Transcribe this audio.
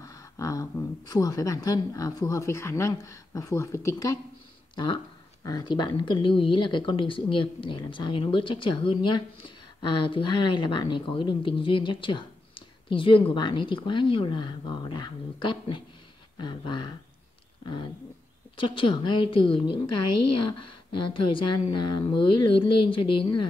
phù hợp với bản thân, phù hợp với khả năng và phù hợp với tính cách. Đó. Thì bạn cần lưu ý là cái con đường sự nghiệp để làm sao cho nó bớt trắc trở hơn nhá. Thứ hai là bạn này có cái đường tình duyên trắc trở. Tình duyên của bạn ấy thì quá nhiều là gò đảo rồi cắt này, và trắc trở ngay từ những cái thời gian mới lớn lên cho đến là.